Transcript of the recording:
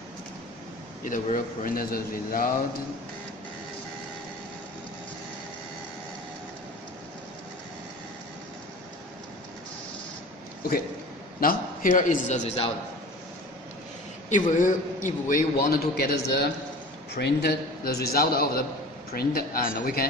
It will print the result. Okay, now here is the result. If we want to get the result of the print, and we can.